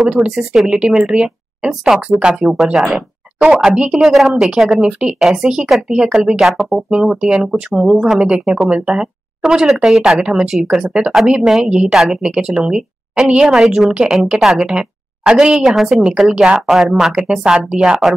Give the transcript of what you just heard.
भी थोड़ी सी स्टेबिलिटी मिल रही है एंड स्टॉक्स भी काफी ऊपर जा रहे हैं। तो अभी के लिए अगर हम देखें, अगर निफ्टी ऐसे ही करती है, कल भी gap up opening होती है एंड कुछ मूव हमें देखने को मिलता है, तो मुझे लगता है ये टारगेट हम अचीव कर सकते हैं। तो अभी मैं यही टारगेट लेके चलूंगी एंड ये हमारे जून के एंड के टारगेट हैं। अगर ये यहाँ से निकल गया और मार्केट ने साथ दिया और